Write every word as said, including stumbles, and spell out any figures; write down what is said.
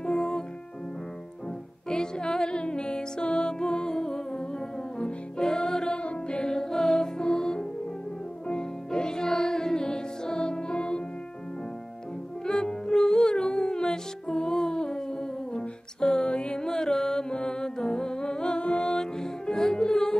اجعلني صبور يا رب الغفور، اجعلني صبور مبرور ومشكور، صايم رمضان. مبرور.